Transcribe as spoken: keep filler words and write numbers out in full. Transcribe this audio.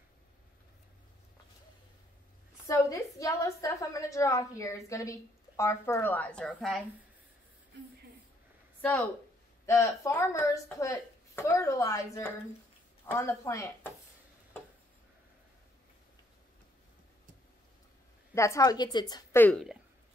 So this yellow stuff I'm gonna draw here is gonna be our fertilizer, okay? Okay. So the farmers put fertilizer on the plants. That's how it gets its food.